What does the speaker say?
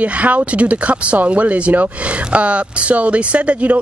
How to do the cup song, what it is, you know. So they said that you don't